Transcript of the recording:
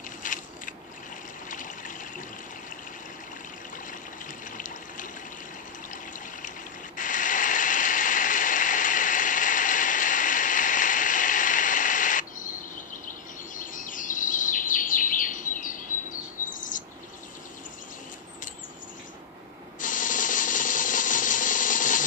(no speech)